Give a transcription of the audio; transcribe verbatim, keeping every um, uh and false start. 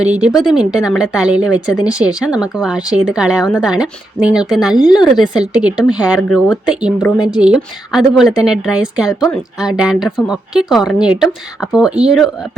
ഒരു ഇരുപത് മിനിറ്റ് നമ്മുടെ തലയിൽ വെച്ചതിന് ശേഷം നമുക്ക് വാഷ് ചെയ്ത് കളയാവുന്നതാണ്. നിങ്ങൾക്ക് നല്ലൊരു റിസൾട്ട് കിട്ടും. Hair growth improvement ചെയ്യും. അതുപോലെ തന്നെ ഡ്രൈ സ്കാൽപ്പും ഡാൻഡ്രഫും ഒക്കെ കുറഞ്ഞ് കിട്ടും. അപ്പോൾ ഈ ഒരു